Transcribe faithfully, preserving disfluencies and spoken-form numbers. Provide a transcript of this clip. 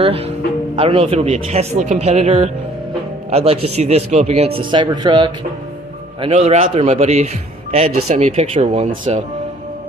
I don't know if it'll be a Tesla competitor. I'd like to see this go up against the Cybertruck. I know they're out there. My buddy Ed just sent me a picture of one, so.